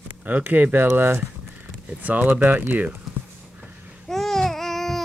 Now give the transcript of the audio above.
Okay, Bella, it's all about you.